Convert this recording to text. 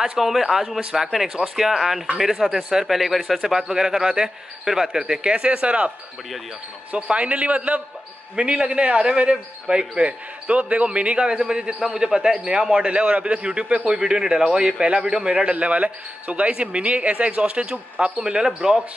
आज का हूँ मैं, आज हूँ मैं स्वैगफैन एग्जॉस्ट किया एंड मेरे साथ है सर। पहले एक बार सर से बात वगैरह करवाते हैं, फिर बात करते हैं। कैसे हैं सर आप? बढ़िया जी, आप सुनाओ। सो फाइनली मतलब मिनी लगने आ रहे हैं मेरे बाइक पे। तो देखो मिनी का वैसे मुझे जितना मुझे पता है नया मॉडल है और अभी तक यूट्यूब पे कोई वीडियो नहीं डाला हुआ, ये पहला वीडियो मेरा डलने वाला है। सो गाइस ये मिनी एक ऐसा एग्जॉस्ट है जो आपको मिलने वाला है ब्रॉक्स।